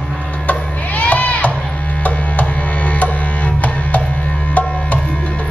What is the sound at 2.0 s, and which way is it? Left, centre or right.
Music, left.